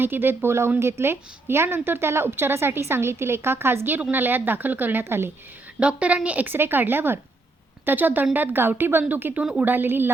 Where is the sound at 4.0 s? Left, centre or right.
Right.